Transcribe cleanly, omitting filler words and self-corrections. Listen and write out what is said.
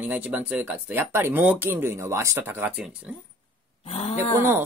が一番強いかっていうと、やっぱり猛禽類のワシとタカが強いんですよね。で、この